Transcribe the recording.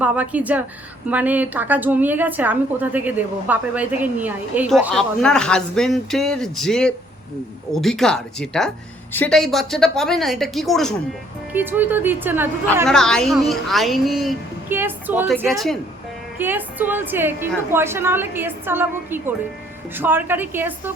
বাবা কি যা মানে টাকা জমিয়ে গেছে, আমি কোথা থেকে দেবো, বাপের বাড়ি থেকে নিয়ে আয়, এই তো ভাষায় কথা আপনার বলে। হাজবেন্ডের যে অধিকার যেটা, সেটাই বাচ্চাটা পাবে না, এটা কি করে সম্ভব? কিছুই তো দিচ্ছে না, দুটো আপনারা আইনি কেস পথে চলছে, গেছেন? কেস চলছে, কিন্তু পয়সা না হলে কেস চালাবো কি করে? সরকারি কেস তো।